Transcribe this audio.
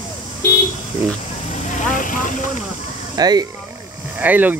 ហើយលោក។